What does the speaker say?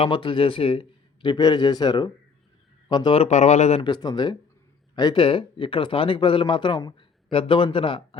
మరమ్మతులు చేసి రిపేర్ చేశారు. కొంతవరకు పర్వాలేదు అనిపిస్తుంది. అయితే ఇక్కడ స్థానిక ప్రజలు మాత్రం పెద్ద వంతెన.